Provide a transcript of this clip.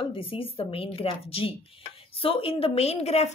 This is the main graph G. So in the main graph